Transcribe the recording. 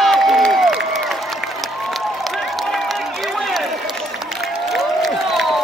Chris Bartnicki wins!